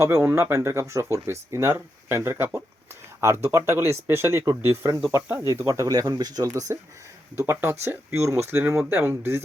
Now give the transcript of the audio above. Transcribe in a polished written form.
হবে ওন্না, প্যান্টের কাপড় সহ 4 পিস, ইনার প্যান্টের কাপড়। আর দোপাট্টাগুলো স্পেশালি একটু ডিফারেন্ট দোপাট্টা, যে দোপাট্টাগুলো এখন বেশি চলতেছে। দোপাট্টা হচ্ছে পিওর মসলিনের মধ্যে এবং ডিজিটাল।